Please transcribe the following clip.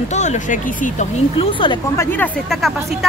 Todos los requisitos, incluso la compañera se está capacitando.